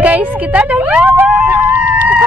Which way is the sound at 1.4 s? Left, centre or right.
Right.